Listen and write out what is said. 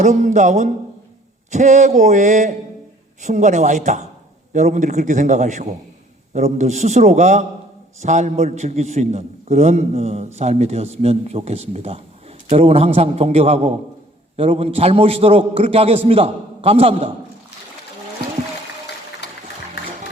아름다운 최고의 순간에 와 있다. 여러분들이 그렇게 생각하시고 여러분들 스스로가 삶을 즐길 수 있는 그런 삶이 되었으면 좋겠습니다. 여러분 항상 존경하고 여러분 잘 모시도록 그렇게 하겠습니다. 감사합니다.